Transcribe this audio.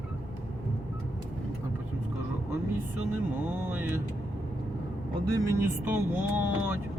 А потім скажу, а місця немає. А де мені ставать?